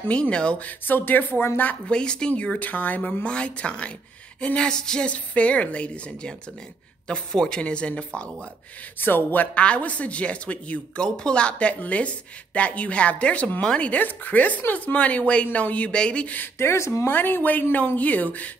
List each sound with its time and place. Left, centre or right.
0.1 s speech: left
0.7 s speech: left
1.9 s a sound: centre
2.6 s speech: left
4.4 s a sound: centre
5.1 s speech: left
9.0 s speech: left
9.6 s speech: left
16.5 s speech: left
17.1 s speech: left
17.9 s speech: left